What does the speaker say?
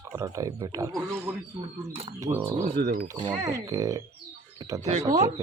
করাটাই বেটার। তো তোমাদেরকে এটা দেখাতে।